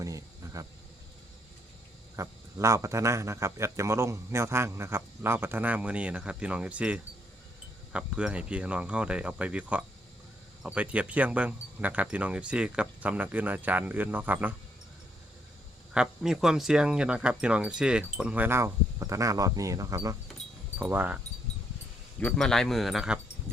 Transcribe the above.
นี้นะครับ ครับลาวพัฒนานะครับแอดจะมาลงแนวทางนะครับลาวพัฒนามื้อนี้นะครับ พี่น้อง FC ครับเพื่อให้พี่น้องเฮาได้เอาไปวิเคราะห์ เอาไปเทียบเคียงเบิ้งนะครับ พี่น้อง FC กับสำนักอื่นอาจารย์อื่นเนาะครับเนาะ ครับมีความเสี่ยงอยู่นะครับ พี่น้อง FC คนหวยลาวพัฒนารอบนี้เนาะครับเนาะเพราะว่า หยุดมาหลายมือนะครับ